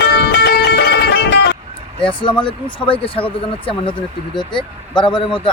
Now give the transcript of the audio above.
তাই আসসালামু আলাইকুম, সবাইকে স্বাগত জানাচ্ছি আমার নতুন একটি ভিডিওতে। বরাবরের মতো।